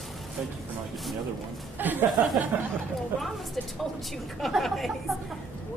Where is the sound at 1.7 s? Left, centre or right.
Right.